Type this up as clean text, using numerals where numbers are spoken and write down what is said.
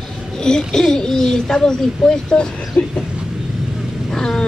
Y estamos dispuestos a